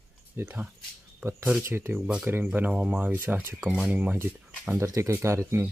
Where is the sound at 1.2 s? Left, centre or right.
Right; by 4.2 s centre.